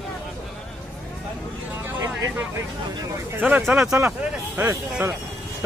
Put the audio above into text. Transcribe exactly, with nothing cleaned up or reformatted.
चला चला चला, ए, चला.